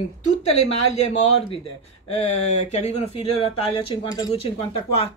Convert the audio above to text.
Tutte le maglie morbide che arrivano fino alla taglia 52-54.